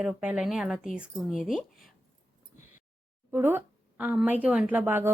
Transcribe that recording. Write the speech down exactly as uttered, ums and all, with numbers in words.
రూపాయలని అలా తీసుకునేది. ఇప్పుడు ఆ అమ్మాయికి ఒంట్లో బాగా.